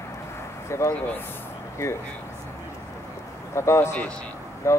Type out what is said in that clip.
背番号9、高橋直。